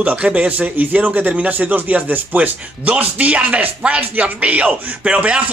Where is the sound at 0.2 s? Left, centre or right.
Right.